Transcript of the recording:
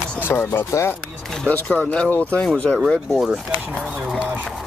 Sorry about that. Best card in that whole thing was that red border.